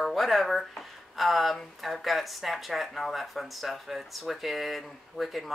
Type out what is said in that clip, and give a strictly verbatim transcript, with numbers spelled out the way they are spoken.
Or whatever. Um, I've got Snapchat and all that fun stuff. It's Wicked, Wicked.